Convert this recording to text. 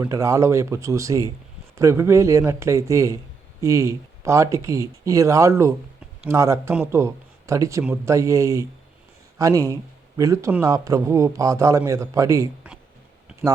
రాళ్ల వైపు చూసి, ప్రభువే లేనట్లయితే ఈ పాటికి ఈ రాళ్ళు నా రక్తముతో తడిచి ముద్దయ్యేయి అని వెళుతున్న ప్రభువు పాదాల మీద పడి, నా